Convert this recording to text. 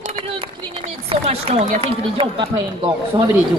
Går vi runt kring en midsommarstång. Jag tänkte vi jobbar på en gång, så har vi det gjort.